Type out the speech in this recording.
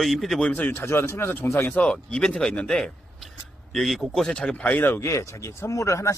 저희 인피드 모임에서 자주 하는 천년산 정상에서 이벤트가 있는데 여기 곳곳에 자기 바위나 여기에 자기 선물을 하나씩.